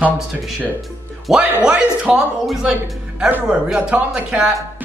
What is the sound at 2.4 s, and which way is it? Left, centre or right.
A man's voice, centre.